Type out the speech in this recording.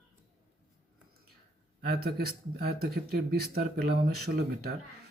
আয়তক্ষেত্রের বিস্তার পেলাম আমি 16 মিটার।